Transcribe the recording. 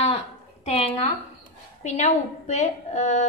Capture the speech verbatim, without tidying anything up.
തേങ്ങ, പിന്നെ ഉപ്പ്.